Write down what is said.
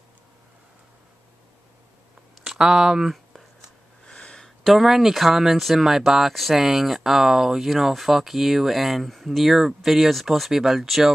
Don't write any comments in my box saying, oh, you know, fuck you, and your video is supposed to be about Joe.